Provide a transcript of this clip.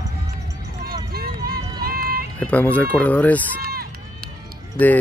Ahí podemos ver corredores de